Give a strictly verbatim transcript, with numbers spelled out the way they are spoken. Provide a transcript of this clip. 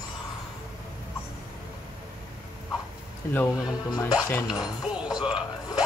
Hello, welcome to my channel. Bullseye.